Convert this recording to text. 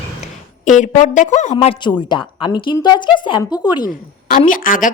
এরপর দেখো আমার চুলটা, আমি কিন্তু আজকে শ্যাম্পু করিনি, আমি আগা।